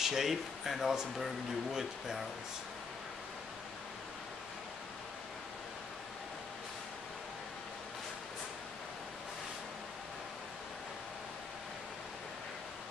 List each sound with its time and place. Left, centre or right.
0.0 s speech: centre